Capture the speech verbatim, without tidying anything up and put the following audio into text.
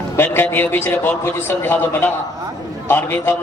मेनखान निया बीच रे ball position जहां दो मेना और मिद।